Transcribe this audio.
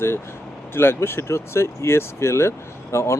যেটি লাগবে সেটি হচ্ছে ইএসকেএল এর।